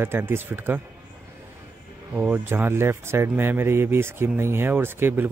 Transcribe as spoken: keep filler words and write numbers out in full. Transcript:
तैंतीस फीट का। और जहाँ लेफ़्ट साइड में है मेरे, ये भी स्कीम नहीं है और इसके बिल्कुल।